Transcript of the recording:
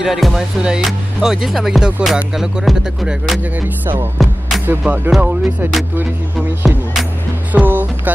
Dengan Mansur lain. Oh, just nak bagi tahu korang, kalau korang datang Korea, korang jangan risau tau. Sebab diorang always ada tourist information ni. So